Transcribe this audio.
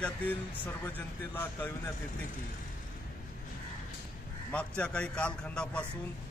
तालुक्यातील सर्व जनतेला कळविण्यात येते की मागच्या काही कालखंडापासून.